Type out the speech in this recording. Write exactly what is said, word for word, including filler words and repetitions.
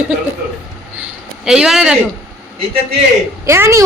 এইবারে দেখো। এইটাতে। এ আনি।